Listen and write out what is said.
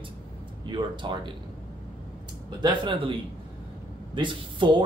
you're targeting. But definitely, these four